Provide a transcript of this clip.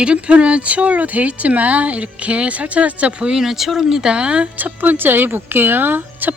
이름표는 치올로 돼 있지만 이렇게 살짝살짝 보이는 치올입니다. 첫 번째 아이 볼게요. 첫